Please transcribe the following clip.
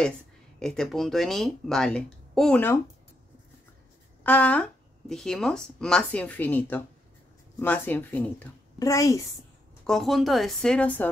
Este punto en Y vale 1 a, dijimos, más infinito, más infinito. Raíz, conjunto de ceros o